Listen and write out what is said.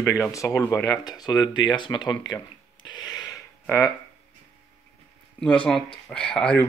Ubegrensa holdbarhet. Så det er det som er tanken. Nå er det sånn at jeg har jo